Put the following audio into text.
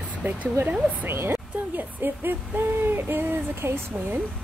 Back to what I was saying. So yes, if there is a case when